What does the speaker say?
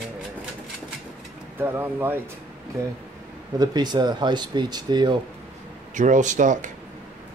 That on light. Okay. Another piece of high-speed steel drill stock.